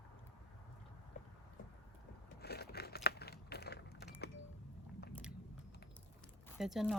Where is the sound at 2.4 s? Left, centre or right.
Left.